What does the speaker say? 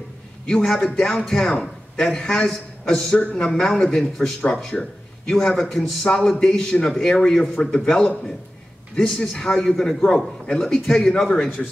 You have a downtown that has a certain amount of infrastructure. You have a consolidation of area for development. This is how you're going to grow. And let me tell you another interesting